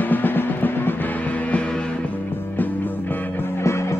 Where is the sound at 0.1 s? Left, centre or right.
Left.